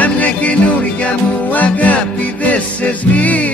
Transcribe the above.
Μια καινούρια μου αγάπη δεν σε σβήνει.